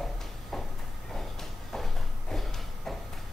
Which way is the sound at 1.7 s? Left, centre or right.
Centre.